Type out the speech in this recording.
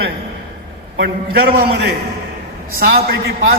पण विदर्भामध्ये 6 पैकी 5.